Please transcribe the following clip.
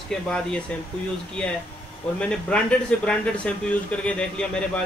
उसके बाद ये शैम्पू यूज़ किया है और मैंने ब्रांडेड से branded shampoo use करके देख लिया, मेरे बाल।